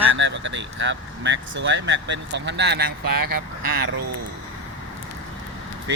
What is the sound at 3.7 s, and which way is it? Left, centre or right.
Speech, right.